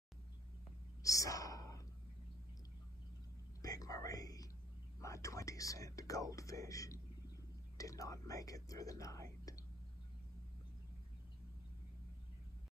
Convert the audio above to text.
Sigh. Big Marie, my 20-cent goldfish, did not make it through the night.